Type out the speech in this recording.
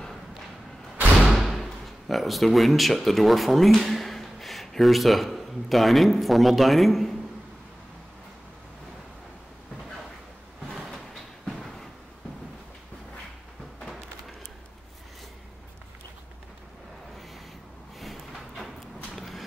That was the wind, shut the door for me. Here's the dining, formal dining.